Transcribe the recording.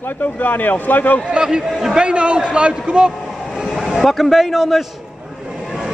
Sluit hoog, Daniel. Sluit hoog. Slag je benen hoog sluiten, kom op. Pak een been anders.